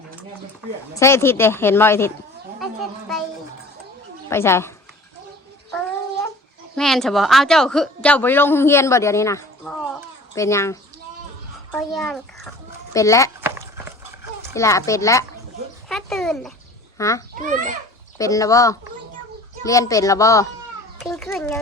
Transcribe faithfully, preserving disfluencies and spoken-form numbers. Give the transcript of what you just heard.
ใช่อาทิตย์เด้เห็นบ่อาทิตย์ อาทิตย์ไป ไปใช่ ไปโรงเรียน แม่นใช่บ่อ้าวเจ้าคือเจ้าบ่ได้ลงโรงเรียนบ่เดี๋ยวนี้นะ บ่ เป็นยัง เขาย่านเขา เป็นแล้วอีหล่าเป็นแล้ว ถ้าตื่นน่ะ ฮะ ตื่นน่ะ เป็นแล้วบ่เรียนเป็นแล้วบ่ ขึ้นขึ้นยัง